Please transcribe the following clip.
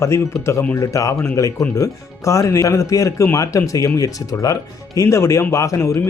பதிவு புத்தகம் உள்ளிட்ட ஆவணங்களை கொண்டு காரினை தனது பெயருக்கு மாற்றம் செய்ய முயற்சித்துள்ளார். இந்த விடயம் வாகன உரிமை.